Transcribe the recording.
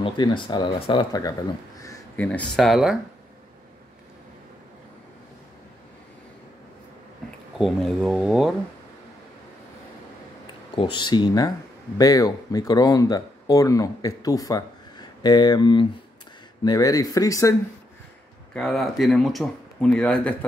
No tiene sala, la sala está acá, perdón. Tiene sala, comedor, cocina, veo, microondas, horno, estufa, nevera y freezer. Tiene muchas unidades de esta.